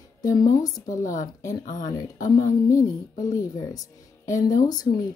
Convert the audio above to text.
The most beloved and honored among many believers, and those whom he